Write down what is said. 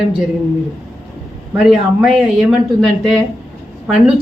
జరిగింది. మీరు మరి ఆ అమ్మాయి ఏమంటుందంటే పనులు.